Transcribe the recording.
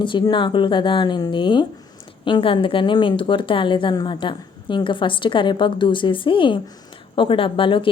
చిన్న ఆకులు కదా అనింది. ఇంకా అందుకని మెంతికూర తేలేదన్నమాట. ఇంకా ఫస్ట్ కరివేపాకు దూసేసి ఒక డబ్బాలోకి.